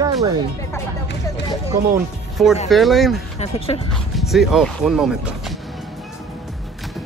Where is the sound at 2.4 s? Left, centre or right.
Centre.